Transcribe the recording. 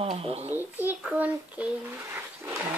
Felici contenti.